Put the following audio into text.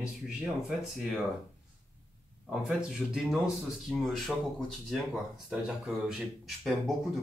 Mes sujets, en fait, c'est... en fait, je dénonce ce qui me choque au quotidien, quoi. C'est-à-dire que je peins beaucoup de